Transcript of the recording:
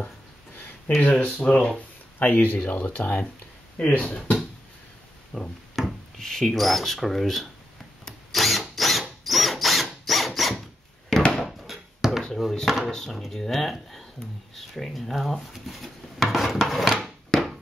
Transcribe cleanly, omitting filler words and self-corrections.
These are just little, I use these all the time. They're just little sheetrock screws. Of course, it always twists when you do that. So you straighten it out.